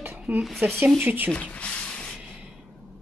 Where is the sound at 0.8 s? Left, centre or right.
Right.